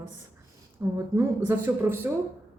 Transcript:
От, ну, за все про все.